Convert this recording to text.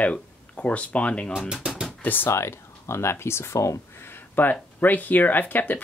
Out corresponding on this side on that piece of foam. But right here, I've kept it